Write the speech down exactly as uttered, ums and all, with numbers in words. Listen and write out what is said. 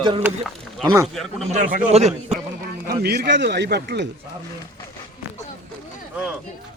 అన్నా కొద్దిగా. మీరు కాదు, అవి పెట్టలేదు.